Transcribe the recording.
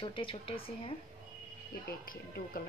छोटे छोटे से हैं। ये देखिए ब्लू कलर।